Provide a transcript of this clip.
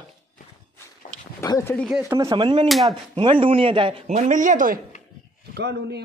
भोसड़ी के तुम्हें समझ में नहीं आत, हुआं ढूंढिए जाए, हुआं मिल जाए तो। कहाँ ढूंढी?